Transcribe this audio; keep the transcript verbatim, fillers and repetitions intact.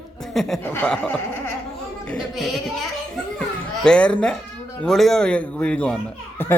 പേരിന് ഗുളിക വിഴുങ്ങുവന്ന്.